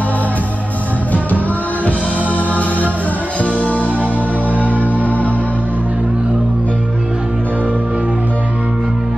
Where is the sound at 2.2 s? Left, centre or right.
Left.